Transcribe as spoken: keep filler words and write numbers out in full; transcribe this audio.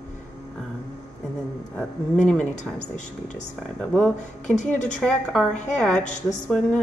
Um, and then uh, many, many times they should be just fine. But we'll continue to track our hatch. This one.